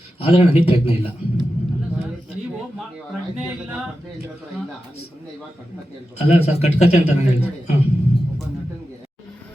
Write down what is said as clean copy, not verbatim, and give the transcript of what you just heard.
ಆದರೆ ನನಗೆ ಪ್ರಜ್ಞೆ ಇಲ್ಲ. ನೀವು ಪ್ರಜ್ಞೆ ಇಲ್ಲ. ಪ್ರಜ್ಞೆ ಇಲ್ದಿರೋ ಥರ ಇಲ್ಲ, ನೀವು ಸುಮ್ಮನೆ ಇವಾಗ ಕಟ್ಕತೆ ಹೇಳ್ಬೋದು. ಅಲ್ಲ ಸರ್, ಕಟ್ಕತೆ ಅಂತ ನಾನು ಹೇಳ್ತೀನಿ. ಹಾಂ. ಒಬ್ಬ ನಟನ್ಗೆ.